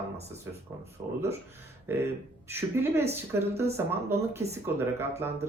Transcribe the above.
Alması söz konusu olur. Şüpheli bez çıkarıldığı zaman donuk kesik olarak adlandırılan